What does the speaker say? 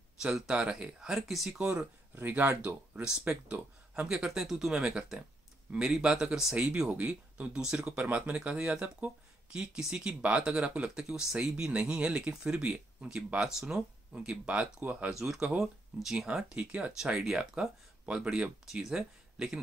चलता रहे। हर किसी को रिगार्ड दो, रिस्पेक्ट दो। हम क्या करते हैं, तू तू मैं मैं करते हैं। मेरी बात अगर सही भी होगी तो दूसरे को, परमात्मा ने कहा था, याद है आपको, कि किसी की बात अगर आपको लगता है कि वो सही भी नहीं है लेकिन फिर भी उनकी बात सुनो, उनकी बात को हजूर कहो, जी हाँ ठीक है, अच्छा आइडिया आपका, बहुत बढ़िया चीज़ है, लेकिन।